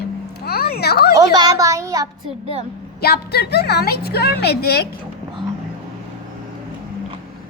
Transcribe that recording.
Anne hayır. O ben banyo yaptırdım. Yaptırdın ama hiç görmedik.